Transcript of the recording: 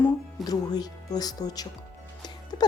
Другий листочок. Тепер